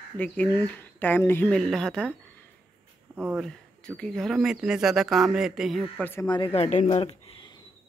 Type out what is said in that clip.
लेकिन टाइम नहीं मिल रहा था। और चूँकि घरों में इतने ज़्यादा काम रहते हैं, ऊपर से हमारे गार्डन वर्क।